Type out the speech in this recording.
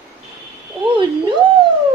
Oh no!